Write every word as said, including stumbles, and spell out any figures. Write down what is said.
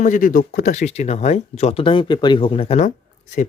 যদি দক্ষতা সৃষ্টি না হয়, যত দামি পেপারই হোক না কেন, সে।